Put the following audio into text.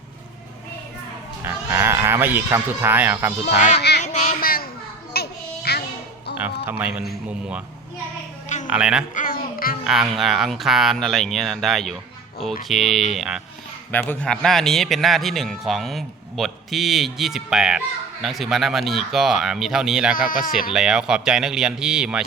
อ่ะหามาอีกคำสุดท้ายอ่ะคำสุดท้าย อะงอมังเอ้ยอัง อ้าวทำไมมันมัวมัวๆอะไรนะ อัง อังอ่ะอังคารอะไรอย่างเงี้ยนะได้อยู่ โอเคอ่ะแบบฝึกหัดหน้านี้เป็นหน้าที่1ของบทที่ 28 หนังสือมานะมณีก็มีเท่านี้แล้วครับก็เสร็จแล้วขอบใจนักเรียนที่มา